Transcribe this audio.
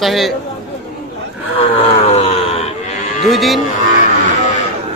সপ্তাহে 2 দিন।